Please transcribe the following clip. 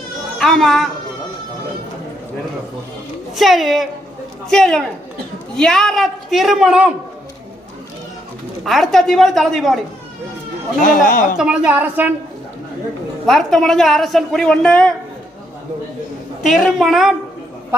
ஆமாம், சரி சரி. யார திருமணம்? அடுத்த தீபாவளி, தலை தீபாவளி ஒன்றும் இல்லை. வருத்தமடைஞ்ச அரசன், வருத்தமடைஞ்ச அரசன் குறி ஒன்று. திருமணம்.